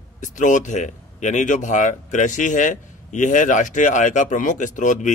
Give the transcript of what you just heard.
स्रोत है, यानी जो कृषि है यह राष्ट्रीय आय का प्रमुख स्रोत भी।